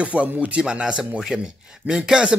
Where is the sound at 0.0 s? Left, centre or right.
Right.